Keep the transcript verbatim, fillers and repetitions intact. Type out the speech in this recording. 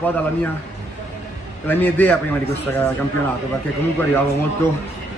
Po' dalla mia, dalla mia idea prima di questo campionato, perché comunque arrivavo molto.